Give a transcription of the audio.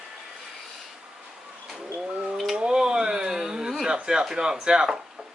โอ้ยแซ่บแซ่บพี่น้องแซ่บ